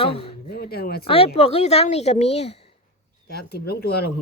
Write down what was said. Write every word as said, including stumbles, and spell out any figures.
แล้วจังว่า เอาไอ้ปวกก็อยู่ทางนี้ก็มี จากทิบลงตัวลง